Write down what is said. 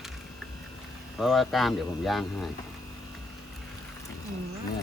เพราะว่ากล้ามเดี๋ยวผมย่างให้ เนี่ย